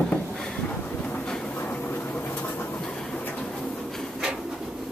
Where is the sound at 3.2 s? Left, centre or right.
Left.